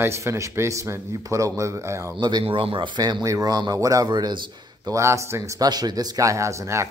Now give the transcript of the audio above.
Nice finished basement. You put a living room or a family room or whatever it is. The last thing, especially this guy has an